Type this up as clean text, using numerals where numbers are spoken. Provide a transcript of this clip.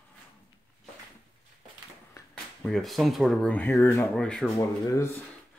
We have some sort of room here, not really sure what it is.